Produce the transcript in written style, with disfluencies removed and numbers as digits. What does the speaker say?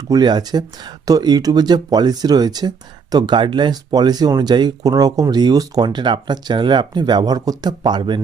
আছে, তো ইউটিউবের যে পলিসি রয়েছে, তো গাইডলাইন্স পলিসি অনুযায়ী কোনো রকম রিউজ কন্টেন্ট আপনার চ্যানেলে আপনি ব্যবহার করতে পারবেন।